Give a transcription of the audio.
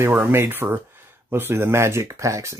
They were made for mostly the Magic packs.